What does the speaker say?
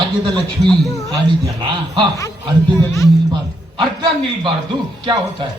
ಭಾಗ್ಯದ ಲಕ್ಷ್ಮಿ ಹಾಡಿದ್ಯಲ್ಲ, ಅರ್ಧದಲ್ಲಿ ನಿಲ್ಬಾರ್ದು. ಅರ್ಧ ನಿಲ್ಬಾರ್ದು, ಕ್ಯಾ ಹೋತಾ?